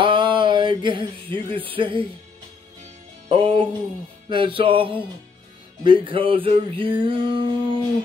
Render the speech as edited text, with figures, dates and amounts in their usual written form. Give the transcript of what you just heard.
I guess you could say, oh, that's all because of you.